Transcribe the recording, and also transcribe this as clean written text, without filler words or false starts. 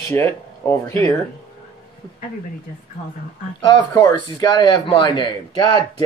Shit over here. Everybody just calls him Akira. Of course, he's got to have my name. God damn.